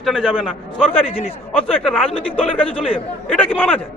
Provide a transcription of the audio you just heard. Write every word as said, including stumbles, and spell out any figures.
যাবে না, সরকারি জিনিস, অথচ একটা রাজনৈতিক দলের কাছে চলে যাবে, এটা কি মানা যায়?